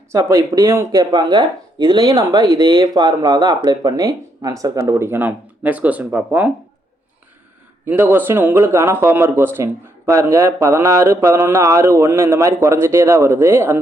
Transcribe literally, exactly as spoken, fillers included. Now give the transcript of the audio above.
So அப்போ இப்படியும் கேட்பாங்க. இதுலேயும் நம்ம இதே ஃபார்முலா தான் அப்ளை பண்ணி ஆன்சர் கண்டுபிடிக்கணும். நெக்ஸ்ட் கொஸ்டின் பார்ப்போம். இந்த கொஸ்டின் உங்களுக்கான ஹோம்ஒர்க் கொஸ்டின். பாருங்கள், பதினாறு, பதினொன்று, ஆறு, ஒன்று இந்த மாதிரி குறைஞ்சிட்டே தான் வருது. அந்த.